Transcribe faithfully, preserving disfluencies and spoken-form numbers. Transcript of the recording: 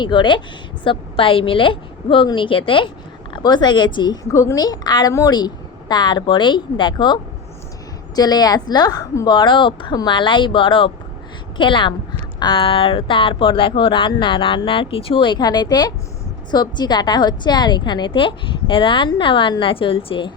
করে সবাই মিলে ঘুগনি খেতে বসে গেছি, ঘুগনি আর মুড়ি। তারপরেই দেখো চলে আসলো বরফ, মালাই বরফ খেলাম। আর তারপর দেখো রান্না, রান্নার কিছু এখানেতে সবজি কাটা হচ্ছে আর এখানেতে রান্না বান্না চলছে।